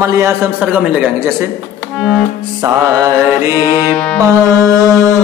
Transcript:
मान लीजिए यहाँ से हम सरगम ही लगाएंगे, जैसे सा रे पा।